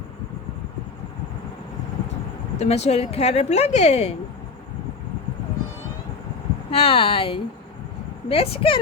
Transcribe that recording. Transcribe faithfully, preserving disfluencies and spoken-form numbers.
তোমার শরীর খারাপ লাগে? হাই, বেশ।